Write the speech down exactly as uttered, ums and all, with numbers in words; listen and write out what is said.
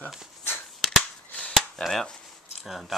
There we are. And that.